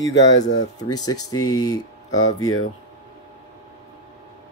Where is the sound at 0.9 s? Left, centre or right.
Centre.